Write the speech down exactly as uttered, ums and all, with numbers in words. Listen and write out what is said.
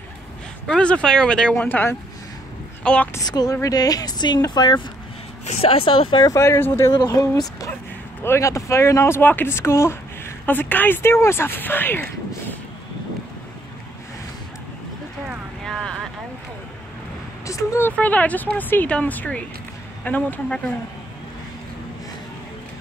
There was a fire over there one time. I walked to school every day seeing the fire. I saw the firefighters with their little hose blowing out the fire, and I was walking to school. I was like, guys, there was a fire. You can turn on. Yeah, I, I'm cold. Just a little further, I just want to see down the street. And then we'll turn back around.